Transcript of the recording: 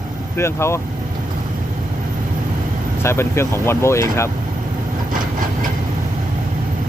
เครื่องเขา ใช้เป็นเครื่องของ Volvo เองครับ